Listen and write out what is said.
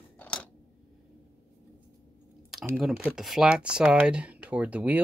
I'm going to put the flat side toward the wheel.